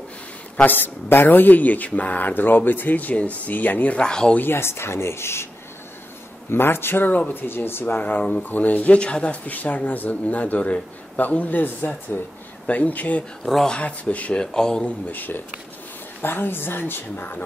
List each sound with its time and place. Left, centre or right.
0.7 s speech: left
4.0 s speech: centre
4.4 s speech: left
6.5 s a woman's voice: left
7.1 s speech: left
7.3 s a woman's voice: left
8.0 s speech: left
13.5 s speech: centre
13.7 s speech: left
14.8 s a woman's voice: left